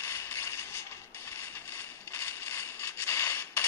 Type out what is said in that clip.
(no speech)